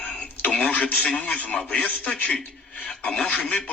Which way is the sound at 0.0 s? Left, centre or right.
Left.